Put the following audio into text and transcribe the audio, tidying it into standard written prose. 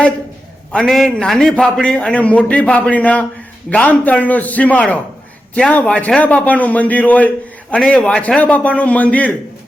અને નાની ફાફણી અને મોટી ફાફણીના ગામ તળનો સીમાડો, ત્યાં વાછડા બાપાનું મંદિર હોય અને એ વાછડા બાપાનું મંદિર.